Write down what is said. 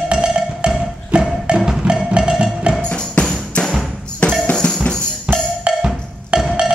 (no speech)